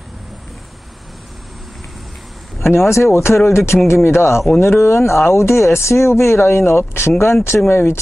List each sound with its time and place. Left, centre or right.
2.7 s speech: left
7.4 s speech: left